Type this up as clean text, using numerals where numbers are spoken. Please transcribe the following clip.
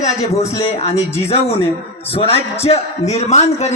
राजे भोसले आणि जिजाऊने स्वराज्य निर्माण.